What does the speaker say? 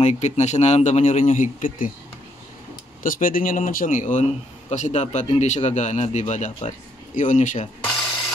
Mahigpit na siya. Naramdaman nyo rin yung higpit eh. Tapos pwede nyo naman siyang i-on. Kasi dapat hindi siya gagana, di ba dapat? I-on nyo siya.